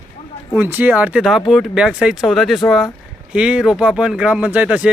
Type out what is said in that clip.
उंची 8 ते 10 फूट, bag size 14 ते 16. ही रोपं आपण ग्रामपंचायत असेल.